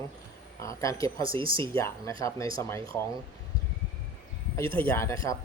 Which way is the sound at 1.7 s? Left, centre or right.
Centre.